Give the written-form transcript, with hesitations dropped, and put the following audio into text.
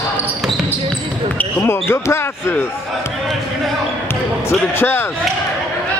Come on, good passes. To the chest.